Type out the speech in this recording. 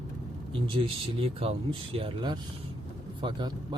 İnce işçiliği kalmış yerler. Fakat